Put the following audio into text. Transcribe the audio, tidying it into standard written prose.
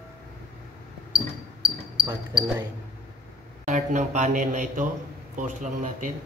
4 ka 9. Start ng panel na ito, pause lang natin.